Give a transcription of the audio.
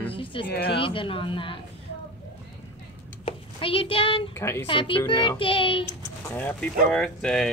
She's just teething on that. Are you done? Can I eat some food now? Happy birthday. Happy birthday.